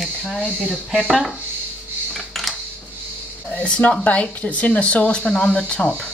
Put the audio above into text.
Okay, a bit of pepper. It's not baked, it's in the saucepan on the top.